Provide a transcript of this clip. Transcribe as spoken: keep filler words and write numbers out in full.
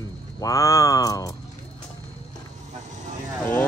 ว้าว โอ้